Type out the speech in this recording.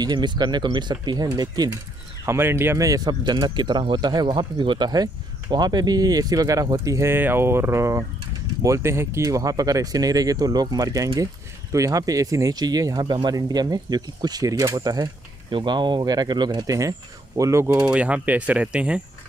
चीज़ें मिस करने को मिल सकती हैं, लेकिन हमारे इंडिया में ये सब जन्नत की तरह होता है। वहाँ पे भी होता है, वहाँ पे भी एसी वगैरह होती है और बोलते हैं कि वहाँ पर अगर एसी नहीं रहेगी तो लोग मर जाएंगे। तो यहाँ पे एसी नहीं चाहिए। यहाँ पे हमारे इंडिया में जो कि कुछ एरिया होता है, जो गांव वगैरह के लोग रहते हैं, वो लोग यहाँ पे ऐसे रहते हैं।